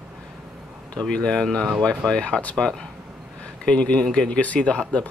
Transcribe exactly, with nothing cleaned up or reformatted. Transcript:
W LAN uh, Wi-Fi hotspot. Okay, you can again you can see the the.